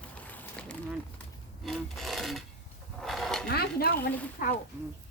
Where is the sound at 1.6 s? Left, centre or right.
Centre.